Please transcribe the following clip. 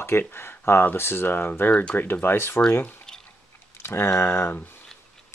This is a very great device for you.